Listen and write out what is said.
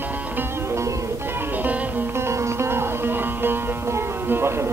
(no speech)